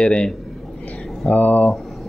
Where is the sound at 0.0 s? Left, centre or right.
Left.